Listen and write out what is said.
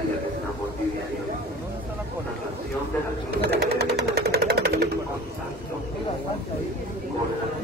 Que estamos viviendo. La estación de la Cruz de Con Santo Cristo, con la